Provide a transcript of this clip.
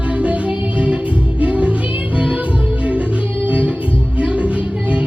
முடிவு உண்டு. நம்பிக்கை.